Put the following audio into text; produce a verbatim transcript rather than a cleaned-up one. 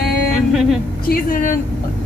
Cheese Nudeln.